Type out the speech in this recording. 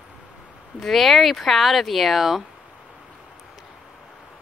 Very proud of you.